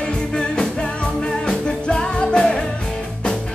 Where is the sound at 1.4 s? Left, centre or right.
Left.